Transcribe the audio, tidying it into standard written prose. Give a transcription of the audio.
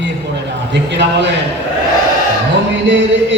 পড়ে না, ঠিক কিনা বলেন? মুমিনের।